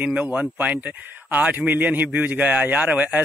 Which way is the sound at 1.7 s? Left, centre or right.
Right.